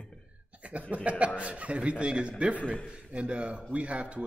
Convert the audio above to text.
Yeah, right. Everything is different, and we have to